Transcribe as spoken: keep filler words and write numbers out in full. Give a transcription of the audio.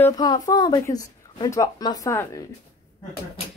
A part four because I dropped my phone.